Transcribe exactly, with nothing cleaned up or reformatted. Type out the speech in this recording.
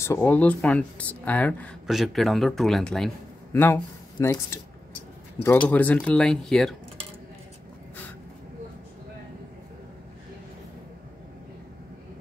So all those points are projected on the true length line. Now next, draw the horizontal line here.